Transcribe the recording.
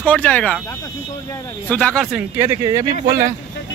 Court जाएगा सुधाकर सिंह। ये देखिए, ये भी बोल रहे हैं।